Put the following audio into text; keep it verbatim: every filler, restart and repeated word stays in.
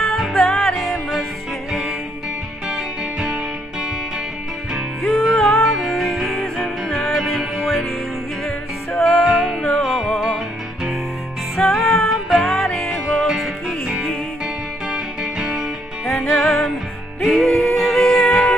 Somebody must change. You are the reason I've been waiting here so long. Somebody holds the key, and I'm leaving.